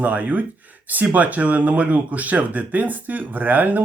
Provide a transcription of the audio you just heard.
Знають, всі бачили на малюнку ще в дитинстві, в реальному.